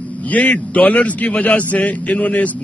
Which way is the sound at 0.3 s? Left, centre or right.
Left.